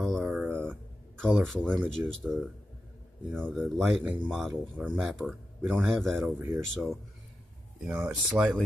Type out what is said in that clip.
All our colorful images, the, you know, the lightning model or mapper. We don't have that over here, so, you know, it's slightly.